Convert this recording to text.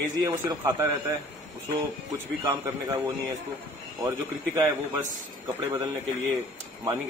Lazy है, वो सिर्फ खाता रहता है, उसको कुछ भी काम करने का वो नहीं है इसको। और जो कृतिका है वो बस कपड़े बदलने के लिए मानी।